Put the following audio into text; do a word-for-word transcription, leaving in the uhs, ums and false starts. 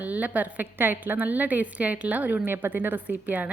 നല്ല പെർഫെക്റ്റ് ആയിട്ടുള്ള നല്ല ടേസ്റ്റി ആയിട്ടുള്ള ഒരു ഉണ്ണിയപ്പത്തിന്റെ റെസിപ്പിയാണ്.